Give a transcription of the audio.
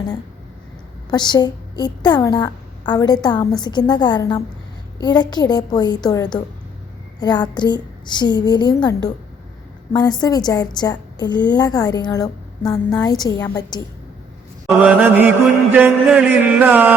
പക്ഷേ ഇത്തവണ അവിടെ താമസിക്കുന്ന കാരണം ഇടയ്ക്കിടെ പോയി തൊഴുതു. രാത്രി ശീവേലിയും കണ്ടു. മനസ്സ് വിചാരിച്ച എല്ലാ കാര്യങ്ങളും നന്നായി ചെയ്യാൻ പറ്റി. നികുഞ്ചങ്ങളില്ല.